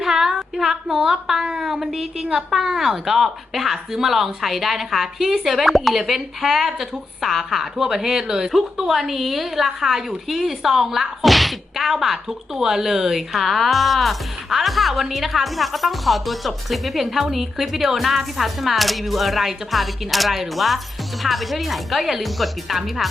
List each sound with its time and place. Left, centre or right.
0.0 s child singing: centre
1.5 s a woman's voice: centre
1.7 s a woman's voice: centre